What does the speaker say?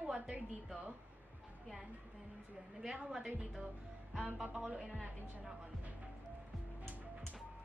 Water dito. Yan, kita niyo siguro. Naglagay ako water dito. Papakuluin na natin siya ng onti.